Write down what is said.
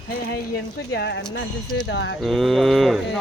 ให้ยืนผู้เดียวอันนั้นซื่อๆดอก อืม